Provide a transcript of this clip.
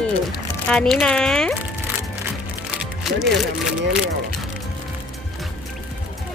อันนี้นะ แล้วเนี่ยทำอันนี้ไม่เอาเหรอ?